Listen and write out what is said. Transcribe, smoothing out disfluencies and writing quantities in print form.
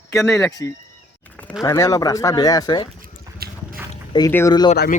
কেনে লাগছি? মানে অলপ ৰাস্তা বেয়া আছে। এইকেইটা গৰুৰ লগত আমি।